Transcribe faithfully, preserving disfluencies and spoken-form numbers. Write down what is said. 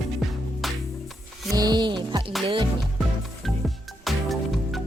นี่ผักอีเลิศเนี่ย